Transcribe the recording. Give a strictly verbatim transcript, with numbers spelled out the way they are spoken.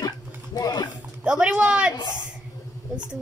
Nobody wants. Let's do.